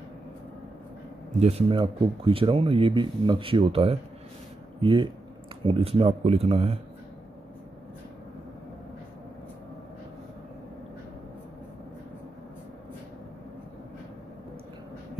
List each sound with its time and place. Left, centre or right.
1.4 s speech: right